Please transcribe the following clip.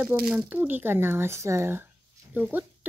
보면 뿌리가 나왔어요. 요것도.